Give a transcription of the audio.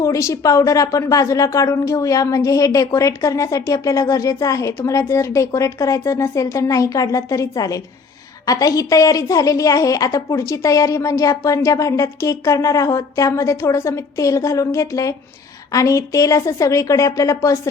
थोडीशी पावडर आपण बाजूला काढून घेऊया, म्हणजे हे डेकोरेट करण्यासाठी आपल्याला गरजेचं आहे. तुम्हाला जर डेकोरेट करायचं नसेल तर नाही काढलं तरी चालेल. आता ही तयारी झालेली आहे. आता पुढची तयारी म्हणजे आपण ज्या भांड्यात केक करणार आहोत त्यामध्ये थोडंसं मी तेल घालून घेतलं आहे आणि तेल असं सगळीकडे आपल्याला.